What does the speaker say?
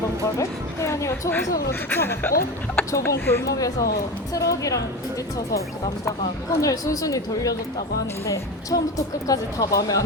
거를 태연이가 초고속으로 쫓아갔고 좁은 골목에서 트럭이랑 부딪혀서 그 남자가 폰을 순순히 돌려줬다고 하는데 처음부터 끝까지 다 마음에 안.